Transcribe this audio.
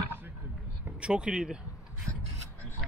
Çok iriydi.